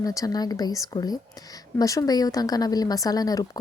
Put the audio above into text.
ಚೆನ್ನಾಗಿ ಬೇಯಿಸ್ಕೊಳ್ಳಿ. ಮಶ್ರೂಮ್ ಬೇಯೋ ತನಕ ನಾವಿಲ್ಲಿ ಮಸಾಲಾನ.